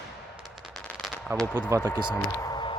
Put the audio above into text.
Albo po dwa takie same.